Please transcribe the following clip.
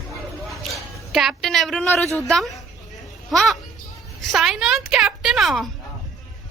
Captain ఎవరున్నారో చూద్దాం. సాయినాథ్ కెప్టెనా?